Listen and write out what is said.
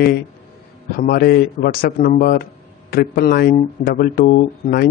हमारे WhatsApp number 99922 9।